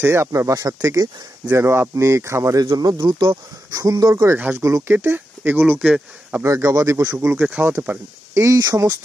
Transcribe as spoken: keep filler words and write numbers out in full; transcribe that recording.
আপনার বাসার থেকে, যেন আপনি খামারের জন্য দ্রুত সুন্দর করে ঘাসগুলো কেটে এগুলোকে আপনার গবাদি পশুগুলোকে খাওয়াতে পারেন। এই সমস্ত।